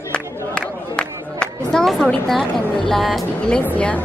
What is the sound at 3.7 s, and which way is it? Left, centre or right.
Speech, centre.